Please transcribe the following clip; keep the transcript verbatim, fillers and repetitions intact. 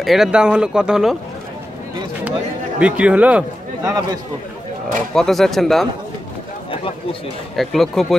এটার দাম হলো কত হলো? বিক্রি হলো? না না, বেচবো। কত চাচ্ছেন দাম? এক লাখ পঁচিশ। এক লক্ষ।